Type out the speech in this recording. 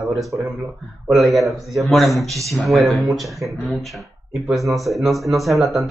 Por ejemplo, o la Liga de la Justicia, Muere pues, muere muchísima gente. Mucha gente. Mucha. Y pues no se habla tanto.